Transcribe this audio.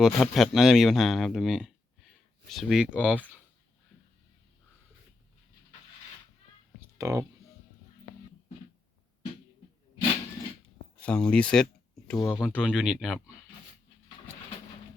ตัว touchpad น่าจะมีปัญหานะครับตัวนี้ Switch off Stop สั่ง reset ตัว Control Unit นะครับ